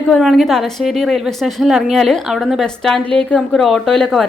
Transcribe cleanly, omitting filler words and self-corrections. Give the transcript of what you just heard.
വരുവാണെങ്കിൽ തലശ്ശേരി റെയിൽവേ സ്റ്റേഷനിൽ ഇറങ്ങിയാൽ അവിടെ നിന്ന് ബസ് സ്റ്റാൻഡിലേക്ക് നമുക്കൊരു ഓട്ടോയിലൊക്കെ വരാം.